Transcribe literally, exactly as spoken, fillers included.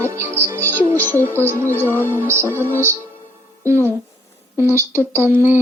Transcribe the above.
З Ксюшею познайомимося. Вона ж, ну, вона ж тут, а ми.